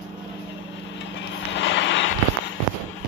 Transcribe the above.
(no speech)